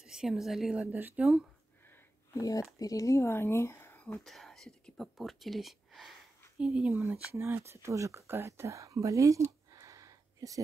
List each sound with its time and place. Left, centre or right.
0.0 s a woman's voice: centre
0.9 s speech: right
2.3 s speech: left
3.3 s speech: left
4.2 s speech: centre
5.1 s speech: centre
6.6 s speech: centre
7.0 s speech: right
8.3 s a sound: right